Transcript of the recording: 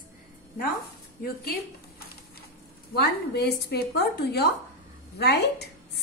Now you keep one waste paper to your right.